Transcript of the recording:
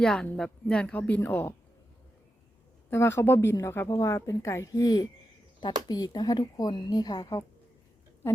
ย่านแบบย่านเขาบินออก แต่ว่าเขาบ่บินหรอกค่ะ เพราะว่าเป็นไก่ที่ตัดปีกนะคะ ทุกคนนี่ค่ะเขา